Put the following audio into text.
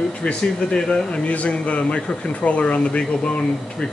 To receive the data, I'm using the microcontroller on the BeagleBone to